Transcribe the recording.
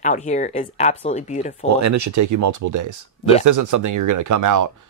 Out here is absolutely beautiful. Well, and it should take you multiple days. This isn't something you're going to come out.